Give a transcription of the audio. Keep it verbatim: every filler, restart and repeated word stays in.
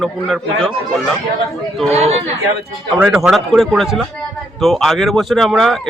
অন্নপূর্ণার পুজো করলাম। তো আমরা এটা হঠাৎ করে করেছিলাম। তো আগের বছরে আমরা।